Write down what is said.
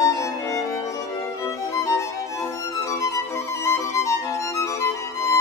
(no speech)